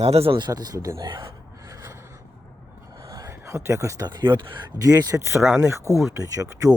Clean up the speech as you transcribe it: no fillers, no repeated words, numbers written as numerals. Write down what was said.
Надо залишатись людиною. От якось так. І от 10 сраних курточок.